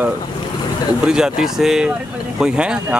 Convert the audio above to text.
ऊपरी जाति से कोई हैं?